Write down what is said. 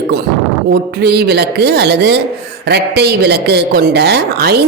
இருக்கும். ஒற்றை விளக்கு அல்லது இரட்டை விளக்கு கொண்ட 5.